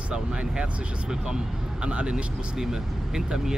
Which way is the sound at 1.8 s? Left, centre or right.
Right.